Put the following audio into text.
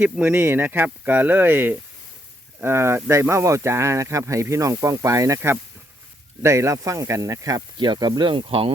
ลิปมื้อนี้นะครับก็เลย ได้มาเว้าจานะครับ ให้พี่น้องป้องไปนะครับ ได้รับฟังกันนะครับ เกี่ยวกับเรื่องของ